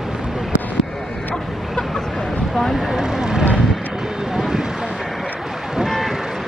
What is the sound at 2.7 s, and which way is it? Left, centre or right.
Vehicle, centre.